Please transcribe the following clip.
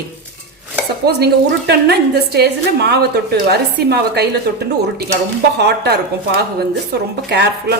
Suppose நீங்கள் உருட்டணும்னா இந்த ஸ்டேஜில் மாவை தொட்டு, அரிசி மாவை கையில் தொட்டுன்னு உருட்டிக்கலாம். ரொம்ப ஹாட்டாக இருக்கும் பாகு வந்து. ஸோ ரொம்ப கேர்ஃபுல்லாக.